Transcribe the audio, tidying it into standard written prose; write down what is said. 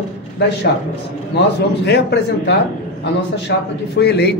das chapas. Nós vamos reapresentar a nossa chapa que foi eleita.